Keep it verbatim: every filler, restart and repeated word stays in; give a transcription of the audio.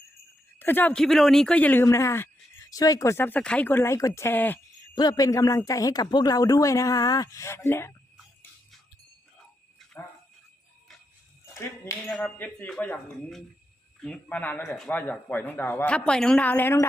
ถ้าชอบคลิปวิดีโอนี้ก็อย่าลืมนะคะ ช่วยกด subscribe กดไลค์กดแชร์ เพื่อเป็นกำลังใจให้กับพวกเราด้วยนะคะ และ คลิปนี้นะครับ FC ก็อยากเห็น มานานแล้วแหละว่าอยากปล่อยน้องดาวว่า ถ้าปล่อยน้องดาวแล้วน้องดาว